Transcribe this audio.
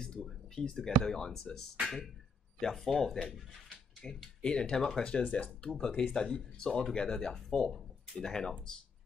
To piece together your answers. Okay, there are four of them. Okay, 8 and 10 mark questions, there's two per case study, so altogether there are four in the handouts.